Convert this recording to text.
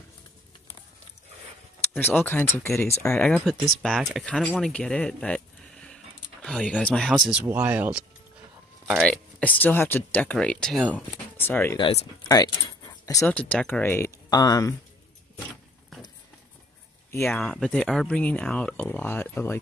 There's all kinds of goodies. All right, I got to put this back. I kind of want to get it, but oh, you guys, my house is wild. All right, I still have to decorate too. Sorry, you guys. All right, I still have to decorate. Yeah, but they are bringing out a lot of like